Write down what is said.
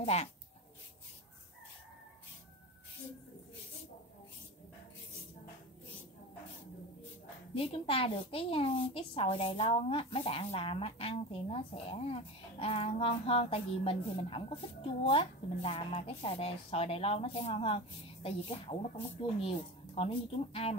Mấy bạn. Nếu chúng ta được cái xoài Đài Loan á, mấy bạn làm á, ăn thì nó sẽ ngon hơn. Tại vì mình thì mình không có thích chua á, thì mình làm mà cái xoài Đài Loan nó sẽ ngon hơn. Tại vì cái hậu nó không có chua nhiều. Còn nếu như chúng ai mà